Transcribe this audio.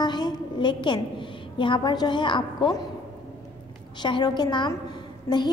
है, लेकिन यहाँ पर जो है आपको शहरों के नाम नहीं।